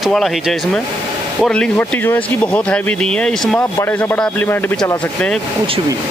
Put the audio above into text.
वाला हिच है इसमें। और लिंक पट्टी जो है इसकी बहुत हैवी दी है, इसमें आप बड़े से बड़ा इम्प्लीमेंट भी चला सकते हैं, कुछ भी।